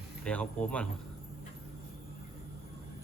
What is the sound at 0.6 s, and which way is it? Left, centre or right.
Speech, centre.